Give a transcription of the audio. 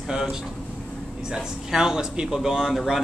Coached. He's had countless people go on to run.